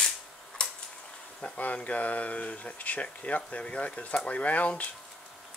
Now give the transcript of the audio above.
That one goes, let's check, yep, there we go, it goes that way round.